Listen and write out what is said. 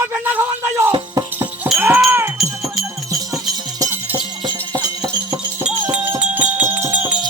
பெண்ணாக வந்தாயோ?